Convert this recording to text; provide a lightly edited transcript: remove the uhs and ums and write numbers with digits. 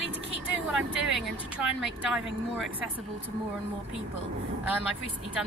To keep doing what I'm doing and to try and make diving more accessible to more and more people. I've recently done